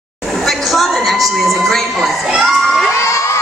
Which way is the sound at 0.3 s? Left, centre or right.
Centre.